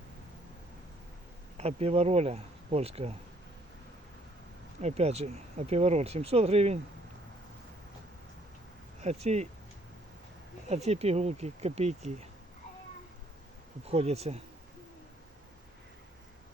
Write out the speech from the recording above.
Апівароля польського. Опять же, апівароль 700 гривень. А ці пігулки копійки обходяться.